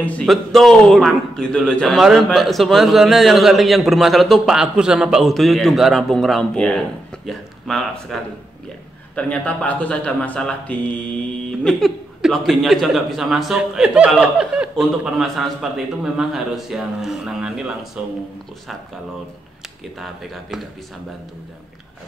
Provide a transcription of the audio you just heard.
Betul. Kompak gitu loh. Jangan Kemarin sebenarnya yang saling yang bermasalah itu Pak Agus sama Pak Hudoyo itu nggak rampung-rampung. Ya, maaf sekali. Ya. Ternyata Pak Agus ada masalah di NIK, loginnya aja nggak bisa masuk. Nah, itu kalau untuk permasalahan seperti itu memang harus yang nangani langsung pusat. Kalau kita PKB nggak bisa bantu.